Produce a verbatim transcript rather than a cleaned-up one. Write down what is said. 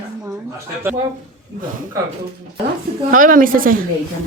Așteptăm. Da, încarcă. Hai, mami, stai, stai.